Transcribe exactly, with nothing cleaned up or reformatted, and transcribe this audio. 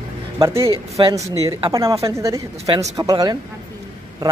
Berarti fans sendiri, apa nama fansnya tadi? Fans couple kalian? Raffi.